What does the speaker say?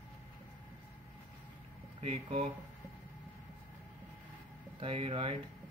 Cricothyroid.